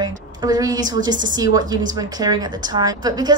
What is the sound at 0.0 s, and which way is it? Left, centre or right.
A woman's voice, centre.